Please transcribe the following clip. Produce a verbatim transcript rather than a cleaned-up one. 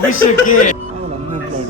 Unemployed.